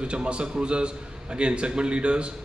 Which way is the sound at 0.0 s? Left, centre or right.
Right.